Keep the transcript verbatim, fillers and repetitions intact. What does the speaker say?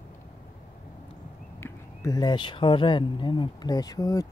Pleasure ne pleasure.